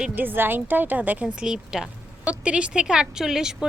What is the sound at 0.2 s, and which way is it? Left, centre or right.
Speech, right.